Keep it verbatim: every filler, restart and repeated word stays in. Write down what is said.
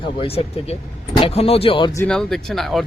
দেখাবো এই সাইড থেকে। এখনো যে অরিজিনাল দেখছেন।